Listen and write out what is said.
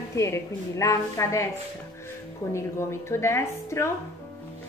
Intere, quindi l'anca destra con il gomito destro.